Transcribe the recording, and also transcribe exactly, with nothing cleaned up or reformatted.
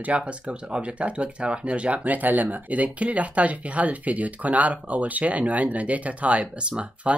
JavaScript، ال object ات، وقتها راح نرجع ونتعلمها. إذا كل اللي احتاجه في هذا الفيديو تكون عارف أول شيء انه عندنا data type اسمه.